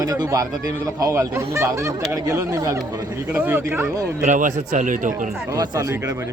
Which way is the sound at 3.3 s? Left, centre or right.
Right.